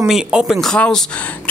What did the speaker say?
Mi Open House.